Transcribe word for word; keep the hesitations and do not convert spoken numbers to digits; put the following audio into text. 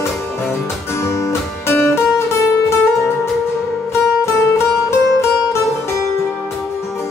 (no speech)